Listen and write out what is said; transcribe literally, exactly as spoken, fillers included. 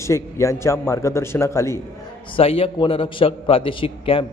शेख यांच्या मार्गदर्शनाखाली सहाय्यक वनरक्षक प्रादेशिक कॅम्प.